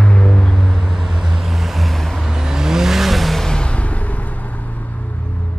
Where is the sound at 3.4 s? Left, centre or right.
Centre.